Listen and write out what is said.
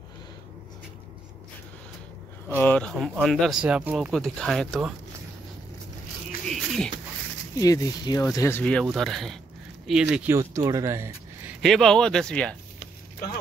और हम अंदर से आप लोगों को दिखाएं तो ये देखिए अवधेश भैया उधर हैं, ये देखिए वो तोड़ रहे हैं। हे बाबू अवधेश भैया।